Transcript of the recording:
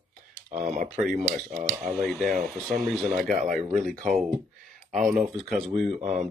I pretty much I laid down. For some reason, I got like really cold. I don't know if it's because we